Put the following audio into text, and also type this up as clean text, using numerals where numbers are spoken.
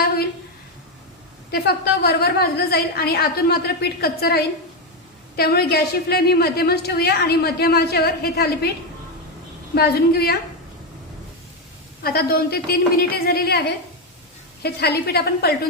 होईल, ते फक्त वरवर भाजलं जाईल आणि आतून मात्र पीठ कच्चं राहील. त्यामुळे गॅसची फ्लेम ही मध्यमच ठेवूया आणि मध्यम आचेवर हे थालीपीठ भाजून घेऊया. आता 2 ते 3 मिनिटे झालेली आहेत. हे थालीपीठ आपण पलटून.